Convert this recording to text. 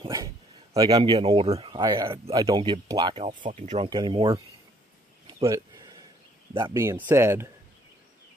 Like, I'm getting older. I don't get blackout fucking drunk anymore. But that being said,